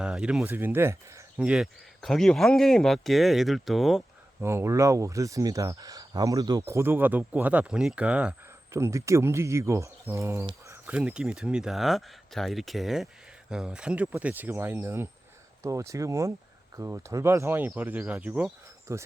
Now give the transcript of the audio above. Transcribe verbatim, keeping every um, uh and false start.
이런 모습인데 이게 거기 환경에 맞게 애들도 어, 올라오고 그렇습니다. 아무래도 고도가 높고 하다 보니까 좀 늦게 움직이고 어, 그런 느낌이 듭니다. 자, 이렇게 어, 산죽밭에 지금 와 있는, 또 지금은 그 돌발 상황이 벌어져 가지고 또.